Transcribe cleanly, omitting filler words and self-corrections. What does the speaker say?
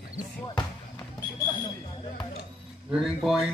Winning point.